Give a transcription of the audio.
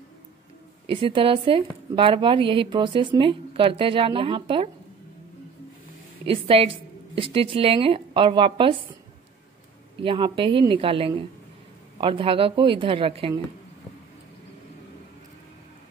इसी तरह से बार बार यही प्रोसेस में करते जाना। यहाँ पर इस साइड स्टिच लेंगे और वापस यहाँ पे ही निकालेंगे और धागा को इधर रखेंगे।